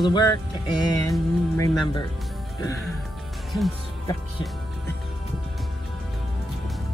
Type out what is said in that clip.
The work, and remember, construction.